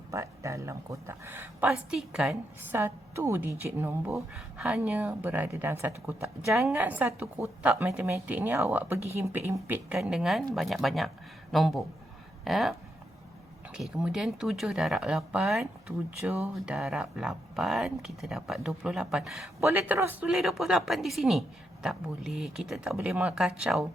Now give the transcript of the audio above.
Dalam kotak. Pastikan satu digit nombor hanya berada dalam satu kotak. Jangan satu kotak matematik ni awak pergi himpit-himpitkan dengan banyak-banyak nombor. Ya. Okey, kemudian 7 darab 8, 7 darab 8, kita dapat 28. Boleh terus tulis 28 di sini? Tak boleh. Kita tak boleh kacau.